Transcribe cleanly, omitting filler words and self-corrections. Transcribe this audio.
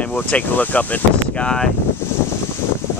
And we'll take a look up at the sky.